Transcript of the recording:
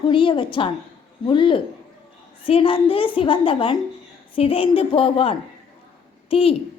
குனிய வச்சான். முள்ளு. சினந்து சிவந்தவன் சிதைந்து போவான். தீ.